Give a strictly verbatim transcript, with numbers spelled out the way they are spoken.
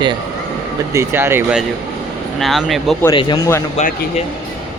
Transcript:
છે બધી ચારેય બાજુ. અને આમને બપોરે જમવાનું બાકી છે.